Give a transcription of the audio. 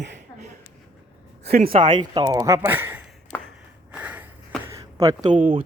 ขึ้นซ้ายต่อครับ ประตู